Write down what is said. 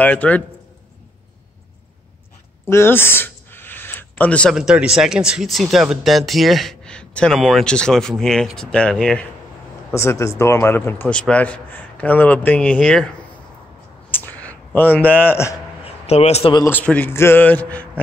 Firethread. This under 730 seconds. We seem to have a dent here. 10 or more inches coming from here to down here. Looks like this door might have been pushed back. Got a little dingy here. Other than that, the rest of it looks pretty good.